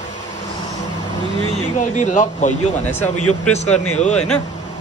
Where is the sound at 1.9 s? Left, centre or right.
Left.